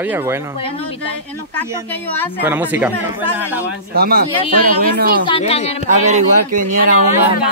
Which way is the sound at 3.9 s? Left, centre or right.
Right.